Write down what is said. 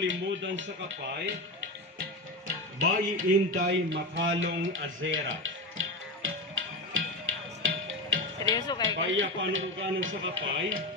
Limudan sa Kapay, Bai Inday Makalong Azera. Seryoso kay Bai a panuruganan sa Kapay,